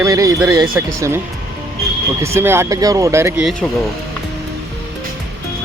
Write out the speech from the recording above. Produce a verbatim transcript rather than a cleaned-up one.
मेरे इधर ऐसा किस्से में, वो किस्से में अटक गया और वो डायरेक्ट यही होगा वो।